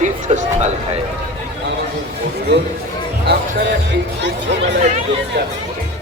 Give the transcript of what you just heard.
तीर्थ स्थल है। আমাদের অনুরোধ, আপনারা এই কুম্ভ মেলায় যোগদান করে।